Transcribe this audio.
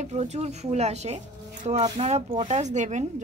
প্রচুর ফুল আসে, তো আপনারা পটাশ দেবেন।